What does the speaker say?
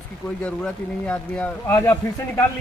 उसकी कोई ज़रूरत ही नहीं है आदमी। तो आज आप फिर से निकाल।